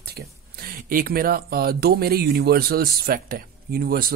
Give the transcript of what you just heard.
ठीक है। एक मेरा दो मेरे यूनिवर्सल फैक्ट है, यूनिवर्सल।